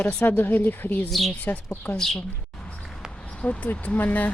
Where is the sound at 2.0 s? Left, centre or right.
Centre.